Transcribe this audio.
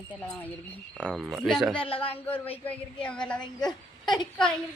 பேர்ல தான் வாங்கியிருக்கு. ஆமாம். என் பேர்ல தான் அங்கே ஒரு பைக் வாங்கியிருக்கு, என் பேர்ல தான் இங்கே ஒரு பைக் வாங்கியிருக்கு.